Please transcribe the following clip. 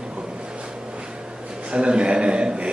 겁니다. 4년 내내.